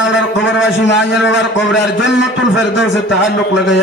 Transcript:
কবরবাসী মায়ের বাবার কবর আর জান্নাতুল ফেরদাউসে তাআল্লুক লাগাইয়া।